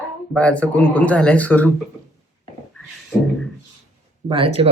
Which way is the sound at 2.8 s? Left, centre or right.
Centre.